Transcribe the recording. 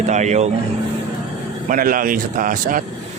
Tayong manalangin sa taas at